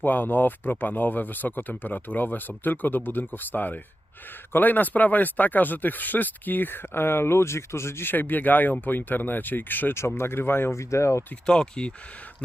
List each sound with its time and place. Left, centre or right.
0.0 s speech: left
8.1 s speech: left
11.4 s speech: centre